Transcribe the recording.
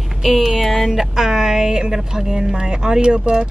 And I am gonna plug in my audiobook.